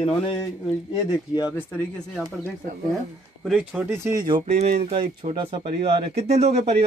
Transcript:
इन्होंने ये देखिए आप इस तरीके से यहाँ पर देख सकते हैं, पूरी एक छोटी सी झोपड़ी में इनका एक छोटा सा परिवार है। कितने लोग हैं परिवार?